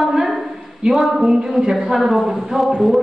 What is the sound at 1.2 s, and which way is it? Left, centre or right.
A woman's voice, centre.